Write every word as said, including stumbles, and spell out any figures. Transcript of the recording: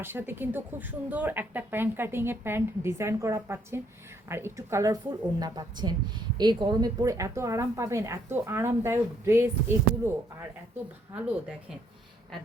তার সাথে কিন্তু খুব সুন্দর একটা প্যান্ট কাটিংয়ে প্যান্ট ডিজাইন করা পাচ্ছেন, আর একটু কালারফুল ওড়না পাচ্ছেন। এই গরমে পরে এত আরাম পাবেন, এত আরামদায়ক ড্রেস এগুলো, আর এত ভালো দেখেন।